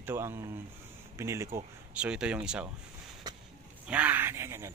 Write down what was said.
Ito ang binili ko. So ito yung isa oh. Yan, yan, yan, yan.